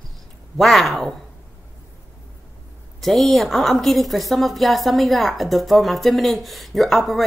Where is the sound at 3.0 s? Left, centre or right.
Centre.